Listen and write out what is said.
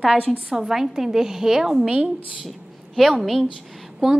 A gente só vai entender realmente, realmente, quando